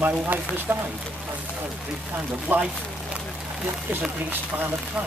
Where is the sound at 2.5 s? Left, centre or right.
Right.